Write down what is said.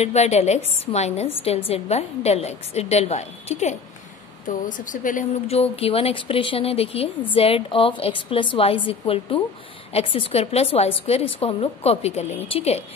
By del x minus del z by del x del y, ठीक है। तो सबसे पहले हम लोग जो गिवन एक्सप्रेशन है, देखिए z of x plus y is equal to x square plus y square, इसको हम लोग कॉपी कर लेंगे, ठीक है।